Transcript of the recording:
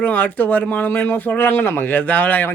அடுத்த வருமானமே என்னமோ சொல்கிறாங்க. நமக்கு எதாவது.